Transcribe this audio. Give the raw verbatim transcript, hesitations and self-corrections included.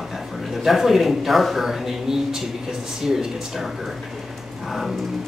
That further. They're definitely getting darker, and they need to because the series gets darker. Um,